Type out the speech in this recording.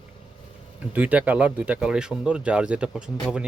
দুইটা কালার, দুইটা কালারই সুন্দর, যার যেটা পছন্দ হবে।